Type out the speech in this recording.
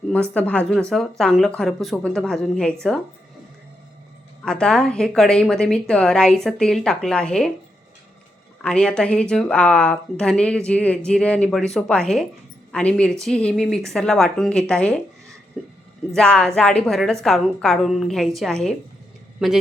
मस्त भाजून असं चांगलं खरपूस होईपर्यंत भाजून घ्यायचं. आता हे कढईमध्ये मी राईचं तेल टाकलं आहे आणि आता हे जे धने, जिरे आणि बडीसोप आहे आणि मिरची ही मी मिक्सरला वाटून घेत आहे. जाडी भरडच काढून घ्यायची आहे. म्हणजे.